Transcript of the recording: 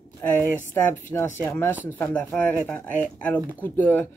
Elle est stable financièrement, c'est une femme d'affaires, elle a beaucoup de.